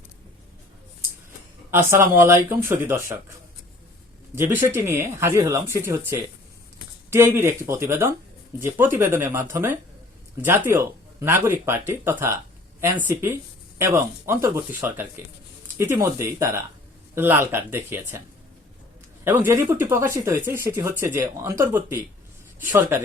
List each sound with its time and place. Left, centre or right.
1.7 s speech: centre
4.4 s speech: centre
7.1 s speech: centre
19.2 s speech: centre